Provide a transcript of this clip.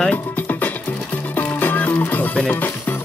Open it.